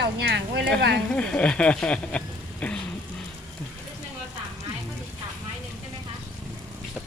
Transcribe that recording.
อย่างเว้ยเลยวาง ชุดหนึ่งเราสามไม้ก็อีกสามไม้หนึ่งใช่ไหมคะ